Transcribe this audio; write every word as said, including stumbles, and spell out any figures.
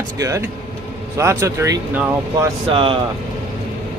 That's good. So that's what they're eating now. Plus, uh,